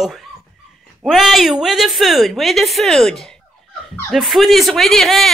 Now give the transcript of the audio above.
Where are you? Where the food? Where the food? The food is ready.